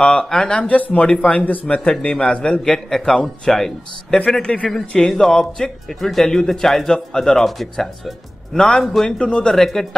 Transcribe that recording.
And I'm just modifying this method name as well, get account childs. Definitely if you will change the object, it will tell you the childs of other objects as well. Now I'm going to know the record